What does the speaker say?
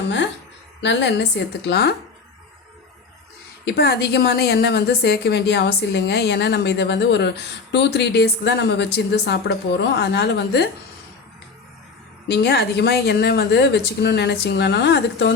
நம்ம நல்ல எண்ணெய் சேர்த்துக்கலாம். இப்போ அதிகமான எண்ணெய் வந்து சேர்க்க வேண்டிய அவசியம் இல்லைங்க. ஏன்னா நம்ம இதை வந்து ஒரு 2-3 டேஸ்க்கு தான் நம்ம வச்சுருந்து சாப்பிட போகிறோம். அதனால் வந்து நீங்கள் அதிகமாக எண்ணெய் வந்து வச்சுக்கணும்னு நினச்சிங்களானாலும் அதுக்கு தகுந்த